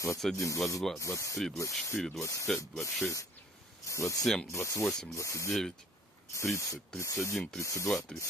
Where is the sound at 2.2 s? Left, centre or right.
Left.